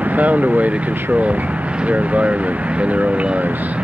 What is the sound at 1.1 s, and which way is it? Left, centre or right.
Speech, right.